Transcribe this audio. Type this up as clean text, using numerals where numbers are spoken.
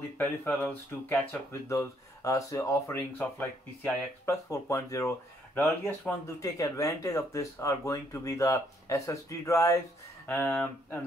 The peripherals to catch up with those offerings of like PCI Express 4.0. The earliest ones to take advantage of this are going to be the SSD drives, and